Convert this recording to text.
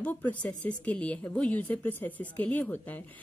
वो प्रोसेसेस के लिए है, वो यूजर प्रोसेसेस के लिए होता है।